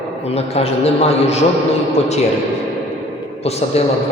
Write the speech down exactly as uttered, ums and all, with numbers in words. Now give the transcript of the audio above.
Вона каже, не маю жодної потери. Посадила.